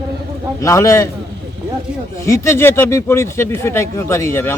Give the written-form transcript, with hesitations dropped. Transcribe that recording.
নাহলে হিতে যেটা বিপরীত সে বিষয়টাই কিন্তু দাঁড়িয়ে যাবে।